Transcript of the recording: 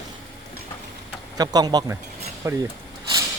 กับกล่องบล็อกเนี่ยพอดี